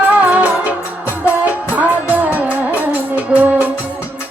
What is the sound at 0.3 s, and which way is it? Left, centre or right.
Music, right.